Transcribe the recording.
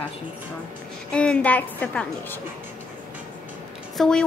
Fashion store. And that's the foundation. So we